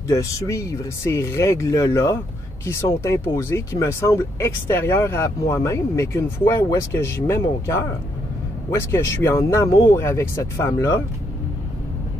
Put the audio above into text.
De suivre ces règles-là qui sont imposées, qui me semblent extérieures à moi-même, mais qu'une fois où est-ce que j'y mets mon cœur, où est-ce que je suis en amour avec cette femme-là,